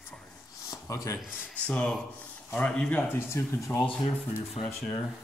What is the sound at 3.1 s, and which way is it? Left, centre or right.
Speech, left.